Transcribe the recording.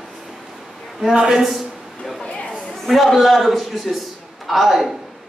It happens? We have a lot of excuses. I.